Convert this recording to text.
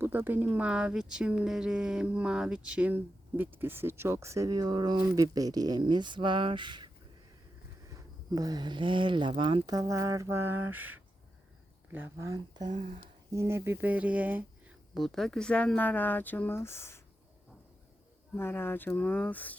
Bu da benim mavi çimlerim. Mavi çim bitkisi çok seviyorum. Biberiyemiz var. Böyle lavantalar var. Lavanta. Yine biberiye. Bu da güzel nar ağacımız. Nar ağacımız.